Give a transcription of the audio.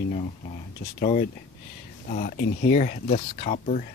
Just throw it in here. This copper.